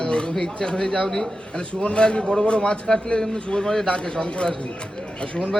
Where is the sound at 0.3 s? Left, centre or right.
Centre.